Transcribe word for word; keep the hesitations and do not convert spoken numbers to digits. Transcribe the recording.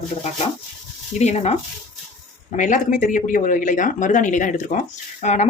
பார்க்கலாம். இது என்னன்னா, நம்ம எல்லாத்துக்குமே தெரியக்கூடிய ஒரு இலை தான், மருதாணி இலை தான் எடுத்திருக்கோம். நம்ம.